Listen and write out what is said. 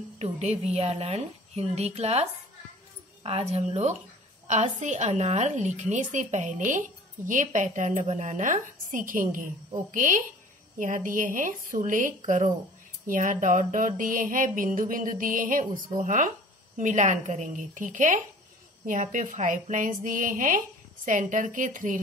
Today we are learn Hindi class. आज हम लोग अ से अनार लिखने से पहले ये पैटर्न बनाना सीखेंगे। ओके, यहाँ दिए हैं सुले करो, यहाँ डॉट डॉट दिए हैं, बिंदु बिंदु दिए हैं, उसको हम मिलान करेंगे। ठीक है, यहाँ पे 5 लाइंस दिए हैं, सेंटर के 3।